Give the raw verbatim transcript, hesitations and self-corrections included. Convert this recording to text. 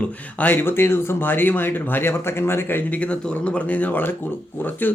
ആ ഇരുപത്തിയേഴ് ദിവസം ഭാര്യയുമായിട്ടൊരു ഭാര്യ ഭർത്താക്കന്മാരെ കഴിഞ്ഞിരിക്കുന്ന തുറന്ന് പറഞ്ഞു കഴിഞ്ഞാൽ വളരെ കുറ- കുറച്ച്.